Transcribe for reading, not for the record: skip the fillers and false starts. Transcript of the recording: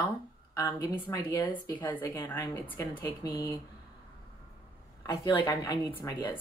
Give me some ideas because again, it's gonna take me, I feel like I need some ideas.